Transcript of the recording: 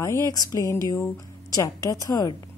I explained you chapter 3rd.